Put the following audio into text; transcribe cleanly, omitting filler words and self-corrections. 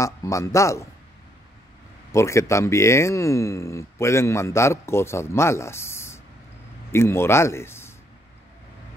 Mandado, porque también pueden mandar cosas malas, inmorales.